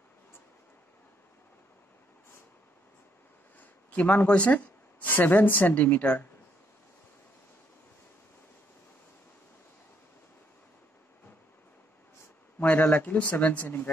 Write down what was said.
কিমান কৈছে? 7 চেণ্টিমিটাৰ। মই এডাল আঁকিলোঁ 7 চেণ্টিমিটাৰ।